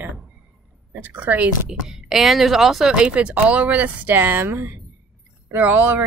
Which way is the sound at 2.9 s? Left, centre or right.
Centre.